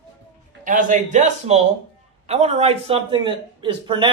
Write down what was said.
As a decimal, I want to write something that is pronounced.